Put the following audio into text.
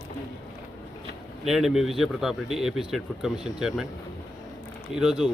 నేను మీ Vijaya Pratap Reddy, AP state food commission chairman. ఈరోజు